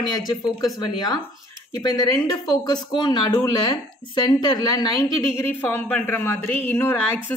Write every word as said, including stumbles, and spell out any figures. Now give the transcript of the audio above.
பண்ணியாச்சு ஃபோக்கஸ் வழியாக. இப்போ இந்த ரெண்டு ஃபோக்கஸ்க்கும் நடுவில் சென்டரில் ninety degree form பண்ணுற மாதிரி இன்னொரு ஆக்சிஸ்.